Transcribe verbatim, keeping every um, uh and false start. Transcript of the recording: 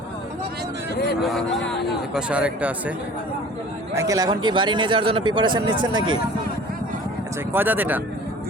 আর এই পাশে আরেকটা আছে। আঙ্কেল, এখন কি বাড়ি নিয়ে যাওয়ার জন্য প্রিপারেশন নিচ্ছেন নাকি? আচ্ছা, কয় দাঁত এটা?